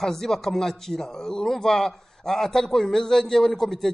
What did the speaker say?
Kazi bakamwakira. Urumva atari ko bimeze, ngewe niko mbitekereza.